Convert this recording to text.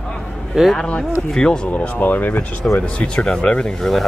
It feels a little smaller. Maybe it's just the way the seats are done, but everything's really high.